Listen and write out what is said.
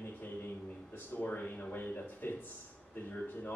Communicating the story in a way that fits the European.